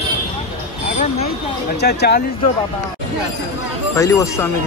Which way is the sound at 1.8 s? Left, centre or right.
Left.